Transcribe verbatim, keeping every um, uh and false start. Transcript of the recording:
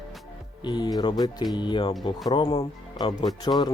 І робити її або хромом, або чорним.